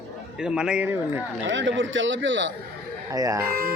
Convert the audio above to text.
ఇది మన ఏరియా ఉన్నట్టున్నాయి. అనంతపురం తెల్ల పిల్ల. అయ్యా.